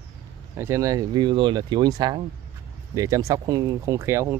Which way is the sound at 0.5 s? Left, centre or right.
Centre.